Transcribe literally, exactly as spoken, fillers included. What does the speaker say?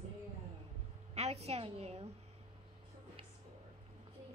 I will show you.